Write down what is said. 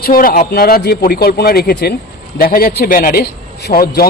বছর আপনারা যে পরিকল্পনা রেখেছেন, দেখা যাচ্ছে ব্যানারে।